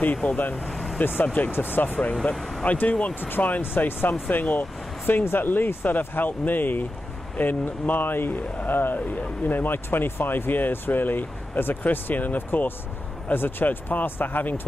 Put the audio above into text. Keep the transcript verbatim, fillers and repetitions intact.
People than this subject of suffering. But I do want to try and say something, or things at least that have helped me in my, uh, you know, my twenty-five years really as a Christian, and of course as a church pastor, having